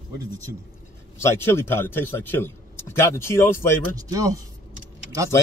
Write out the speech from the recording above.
What is the chili? It's like chili powder. It tastes like chili. It's got the Cheetos flavor. Still got the